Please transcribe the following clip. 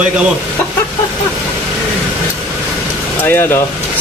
Ka mo. Ayan oh.